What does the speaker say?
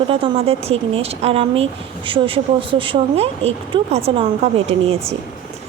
তোমাদের থিকনেস। আর আমি সর্ষে পোস্তর সঙ্গে একটু কাঁচা লঙ্কা বেটে নিয়েছি।